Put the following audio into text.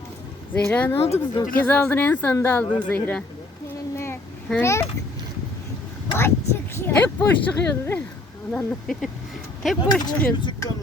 Zehra ne oldu kızım? Kez aldın, en sonunda aldın Zehra. Ne? He? Boş çıkıyor. Hep boş çıkıyordu değil mi? Ondan hep boş çıkıyordu.